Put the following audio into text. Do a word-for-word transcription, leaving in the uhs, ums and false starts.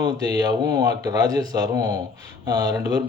ஐயாவும் ஆக்டர் ராஜேஷ் சாரும் ரெண்டு பேரும்.